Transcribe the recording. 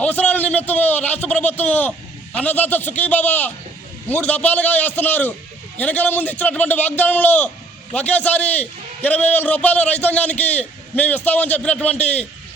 అవసరాల నిమిత్తం రాష్ట్ర ప్రభుత్వం అన్నదాత సుఖీభవ 3 దఫాలుగా వేస్తున్నారు. వెనకల ముందు ఇచ్చినటువంటి వాగ్దానంలో ఒకేసారి 20,000 రూపాయలు రైతాంగానికి మేము ఇస్తామని చెప్పినటువంటి